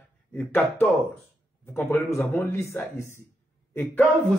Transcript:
14. Vous comprenez, nous avons lu ça ici. Et quand vous